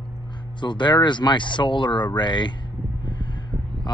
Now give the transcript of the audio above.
So there is my solar array.